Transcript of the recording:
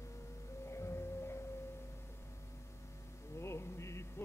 Oh, mi.